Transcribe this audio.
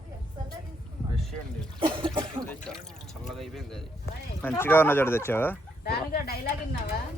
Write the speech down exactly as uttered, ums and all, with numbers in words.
Fresh అండి, చల్లగా అయిపోయింది అది. మంచిగా ఉన్న చోట తెచ్చావా? దానిగా డైలాగ్ విన్నావా?